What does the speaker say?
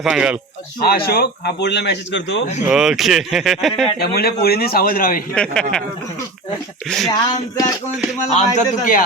सांगाल? हा अशोक, हा पोरीला मेसेज करतो. ओके. त्यामुळे पोरींनी सावध राहावे. हा आमचा कोण तुम्हाला माहितच. आमचा तुक्या.